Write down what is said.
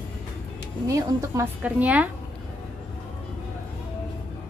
Ini untuk maskernya.